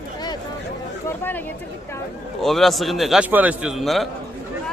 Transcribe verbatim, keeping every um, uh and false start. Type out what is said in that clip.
Evet abi. Torbayla getirdik de abi. O biraz sıkıntı. Kaç para istiyoruz bunlara?